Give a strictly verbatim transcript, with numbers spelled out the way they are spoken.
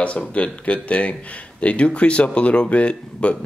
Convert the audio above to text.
That's a good, good thing. They do crease up a little bit, but